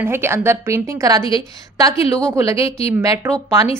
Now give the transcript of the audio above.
है कि अंदर पेंटिंग करा दी गई ताकि लोगों को लगे कि मेट्रो पानी।